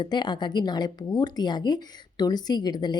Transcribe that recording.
ಹಾಗಾಗಿ ನಾಳೆ ಪೂರ್ತಿಯಾಗಿ ತುಳಸಿ ಗಿಡದಲ್ಲೇ.